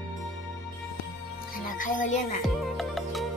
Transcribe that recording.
खाना खाइ होलियै ना?